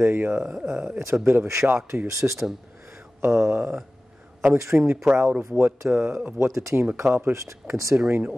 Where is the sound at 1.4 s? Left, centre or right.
Right.